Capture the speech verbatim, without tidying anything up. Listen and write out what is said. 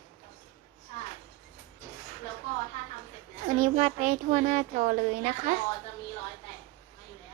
ใช่ แล้วก็ถ้าทำเสร็จแล้ว อันนี้วาดไปทั่วหน้าจอเลยนะคะ จอจะมีรอยแตกมาอยู่แล้ว